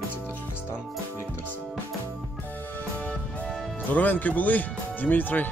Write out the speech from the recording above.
Таджикистан Виктор Сидоров. Здоровенькі були, Дмитрий.